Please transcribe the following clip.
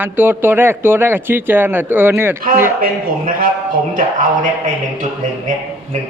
ตัวแรกชี้แจงหน่อยเออเนี่ย ถ้า นี่ เป็นผมนะครับ ผมจะเอาเนี่ยไอ้1.1เนี่ย